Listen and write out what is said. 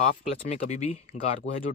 Half clutch में कभी भी गार्को है जो।